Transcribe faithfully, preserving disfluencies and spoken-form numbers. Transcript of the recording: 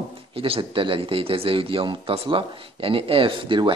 حيتاش الدالة هذه هي تزايديه ومتصله، يعني f ديال واحد.